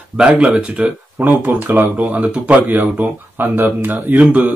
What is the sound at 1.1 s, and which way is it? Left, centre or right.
Speech, right.